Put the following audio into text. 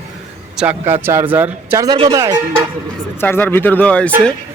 চাক্কা, charger, charger কোথায়? Charger ভিতরে দেওয়া হয়েছে।